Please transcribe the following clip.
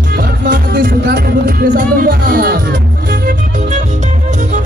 Fatmawati Soekarno Putri Desa Tumpang.